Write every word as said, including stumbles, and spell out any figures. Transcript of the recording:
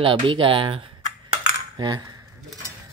Là biết uh, ha.